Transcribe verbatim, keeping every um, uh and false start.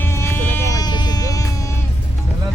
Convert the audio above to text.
तुला काय वाटतं सिद्धू? चला.